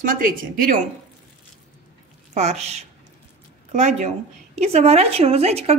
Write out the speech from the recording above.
Смотрите, берем фарш, кладем и заворачиваем, вы знаете, как